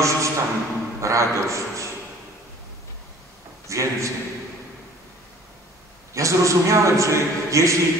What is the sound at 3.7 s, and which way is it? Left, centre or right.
Speech, right.